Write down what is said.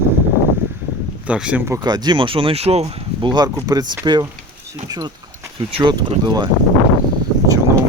Так, всім пока. Діма, що знайшов? Болгарку прицепив. Все чітко. Все чітко, давай. Чи в новому